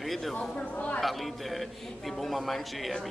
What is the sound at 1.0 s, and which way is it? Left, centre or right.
Speech, centre.